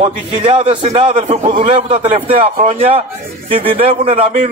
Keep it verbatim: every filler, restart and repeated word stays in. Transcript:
Ότι χιλιάδες συνάδελφοι που δουλεύουν τα τελευταία χρόνια κινδυνεύουν να μείνουν.